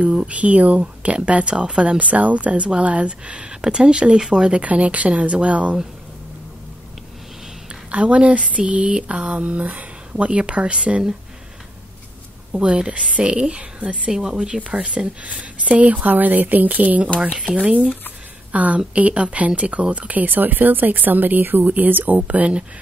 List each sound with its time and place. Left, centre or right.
0.3 s speech: right
4.6 s speech: right
7.9 s speech: right
10.1 s speech: right
12.5 s speech: right
14.1 s speech: centre
15.3 s speech: right
17.4 s speech: right
18.5 s a woman's voice: right